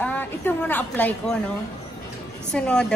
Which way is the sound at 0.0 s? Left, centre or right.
Centre.